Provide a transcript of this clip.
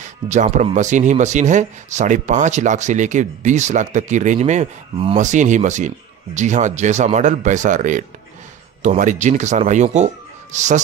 जहां पर मशीन ही मशीन है। 5.5 लाख से लेके 20 लाख तक की रेंज में मशीन ही मशीन। जी हां, जैसा मॉडल वैसा रेट। तो हमारे जिन किसान भाइयों को सस्ते।